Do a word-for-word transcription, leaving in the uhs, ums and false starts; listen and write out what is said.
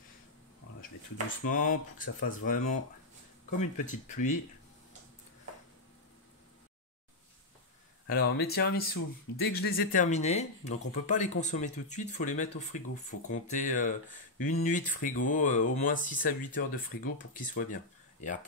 Voilà, je mets tout doucement pour que ça fasse vraiment comme une petite pluie. Alors mes tiramisu, dès que je les ai terminés, donc on peut pas les consommer tout de suite, faut les mettre au frigo. Faut compter euh, une nuit de frigo, euh, au moins six à huit heures de frigo pour qu'ils soient bien. Et après,